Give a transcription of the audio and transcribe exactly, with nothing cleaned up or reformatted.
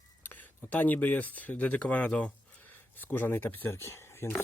No ta niby jest dedykowana do skórzanej tapicerki, więc.